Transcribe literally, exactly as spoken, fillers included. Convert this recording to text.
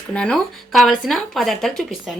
కావలసిన పదార్థాలు చూపిస్తాను.